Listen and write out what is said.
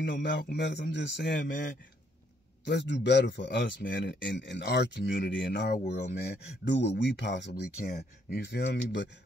No Malcolm X. I'm just saying, man, let's do better for us, man, in our community, in our world, man. Do what we possibly can. You feel me? But